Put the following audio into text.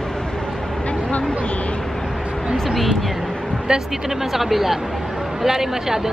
I'm hungry. Ano sabihin yan? Tapos dito naman sa kabila, wala rin masyadong.